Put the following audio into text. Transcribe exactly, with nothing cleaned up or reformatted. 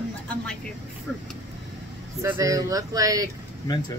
My favorite fruit. So they look like Mentos.